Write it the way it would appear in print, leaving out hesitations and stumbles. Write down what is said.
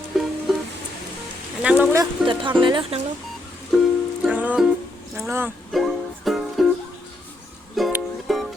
นั่งลงเร็วตรวจท้องเลยเร็วนั่งลง นั่งลงนั่งลง